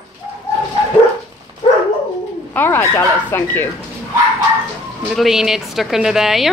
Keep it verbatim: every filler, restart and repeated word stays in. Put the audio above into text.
All right, Dallas, thank you. Little Enid stuck under there. You're